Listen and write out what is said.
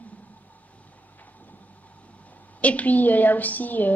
Et puis il y a aussi